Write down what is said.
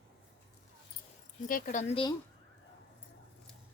ఇంకా ఇక్కడ ఉంది.